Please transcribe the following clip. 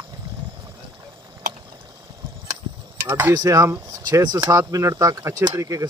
अब जी इसे हम 6 से 7 मिनट तक अच्छे तरीके के।